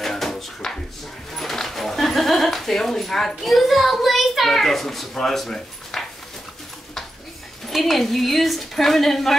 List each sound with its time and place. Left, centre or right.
0.0 s a sound: centre
1.3 s speech: centre
7.7 s speech: centre